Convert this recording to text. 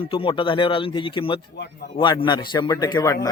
तो मोठा झाल्यावर अजून त्याची किंमत वाढणार, 100% वाढणार.